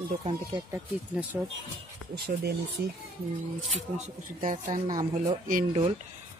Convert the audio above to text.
দোকান থেকে একটা কীটনাশক ওষুধ এনেছি। কীটনাশক ওষুধটার নাম হলো এন্ডোল।